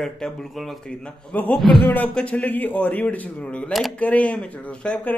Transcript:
Tab बिल्कुल मत खरीदना। मैं होप करता हूँ वीडियो आपको अच्छी लगी और ये वीडियो को लाइक करें, मेरे चैनल सब्सक्राइब करें।